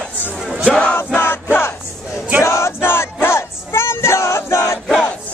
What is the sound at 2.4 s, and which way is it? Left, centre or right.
Male singing, left.